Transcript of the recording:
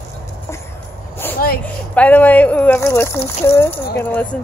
Like, By the way, whoever listens to this is gonna listen.